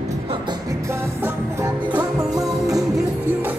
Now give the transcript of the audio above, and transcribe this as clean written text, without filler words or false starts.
Because I'm happy. Clap along if you.